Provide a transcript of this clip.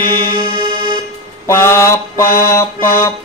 पा पा पा।